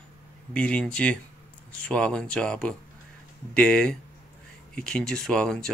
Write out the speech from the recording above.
Birinci sualın cavabı D, ikinci sualın